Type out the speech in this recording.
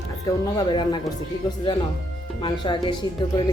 আজকে অন্যভাবে রান্না করছি। কি করছি জানো? মাংস আগে সিদ্ধ করে।